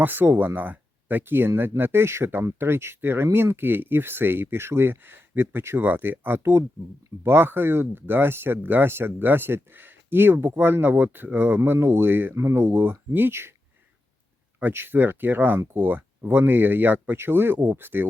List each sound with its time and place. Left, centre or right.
0.0 s speech: right
14.6 s speech: right